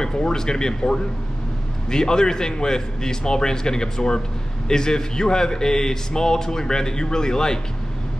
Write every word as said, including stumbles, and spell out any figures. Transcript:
Forward is gonna be important. The other thing with the small brands getting absorbed is if you have a small tooling brand that you really like,